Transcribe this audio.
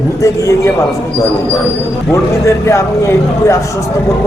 বুথে গিয়ে গিয়ে মানুষকে জয়েনিং করাবো। কর্মীদেরকে আমি এইটুকুই আশ্বস্ত করব।